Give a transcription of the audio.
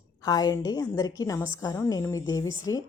Hi అండి, అందరికీ నమస్కారం. నేను మీ దేవిశ్రీ.